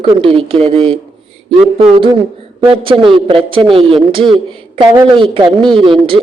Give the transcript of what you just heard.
கொண்டிருக்கிறது. எப்போதும் பிரச்சனை பிரச்சனை என்று, கவலை கண்ணீர் என்று.